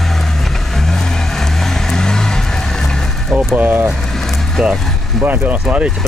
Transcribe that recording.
Опа. Так, бампером, смотрите,